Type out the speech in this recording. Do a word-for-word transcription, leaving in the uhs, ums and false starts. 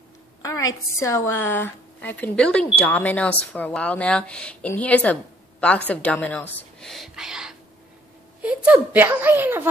Alright, so uh, I've been building dominoes for a while now, and here's a box of dominoes. I have, it's a billion of